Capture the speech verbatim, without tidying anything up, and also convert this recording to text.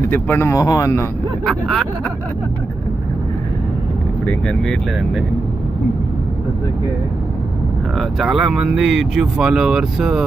తిప్పండి మొహం అన్నాం. ఇప్పుడు ఏం కనిపించట్లేదండి. చాలా మంది యూట్యూబ్ ఫాలోవర్స్.